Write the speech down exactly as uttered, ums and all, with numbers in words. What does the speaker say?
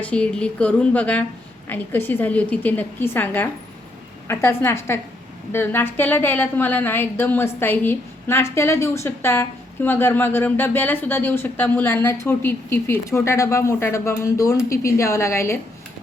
अशी इडली करून बघा आणि कशी झाली होती ते नक्की सांगा. आताच नाश्ता ड- नाश्त्याला द्यायला तुम्हाला ना एकदम मस्त आहे ही. नाश्त्याला देऊ शकता किंवा गरमागरम डब्याला सुद्धा देऊ शकता मुलांना. छोटी टिफिन, छोटा डबा, मोठा डबा म्हणून दोन टिफिन द्यावं लागायले.